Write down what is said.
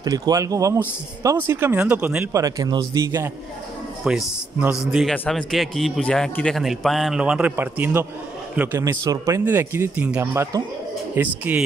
Explicó algo. Vamos a ir caminando con él para que nos diga, pues nos diga, ¿sabes qué? Aquí, pues ya aquí dejan el pan, lo van repartiendo. Lo que me sorprende de aquí de Tingambato es que